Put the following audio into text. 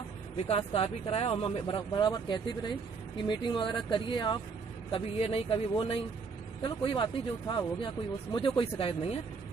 विकास कार्य भी कराया और हम बराबर कहते भी रहे कि मीटिंग वगैरह करिए आप, कभी ये नहीं कभी वो नहीं। चलो कोई बात नहीं, जो था हो गया, कोई मुझे कोई शिकायत नहीं है।